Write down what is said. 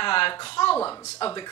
columns of the